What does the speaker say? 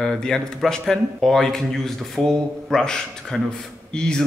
the end of the brush pen, or you can use the full brush to kind of easily.